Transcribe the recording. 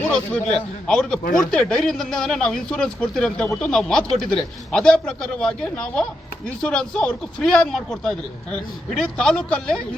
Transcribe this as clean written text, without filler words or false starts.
3 ಹಸು ಇರಲಿ, ಅವ್ರಿಗೆ ಪೂರ್ತಿ ಡೈರಿಯಿಂದನೇ ನಾವು ಇನ್ಸೂರೆನ್ಸ್ ಕೊಡ್ತೀರಿ ಅಂತ ಹೇಳ್ಬಿಟ್ಟು ನಾವು ಮಾತು ಕೊಟ್ಟಿದ್ರಿ. ಅದೇ ಪ್ರಕಾರವಾಗಿ ನಾವು ಇನ್ಸೂರೆನ್ಸ್ ಅವ್ರಿಗೆ ಫ್ರೀಯಾಗಿ ಮಾಡ್ಕೊಡ್ತಾ ಇದ್ರಿ. ಇಡೀ ತಾಲೂಕಲ್ಲಿ.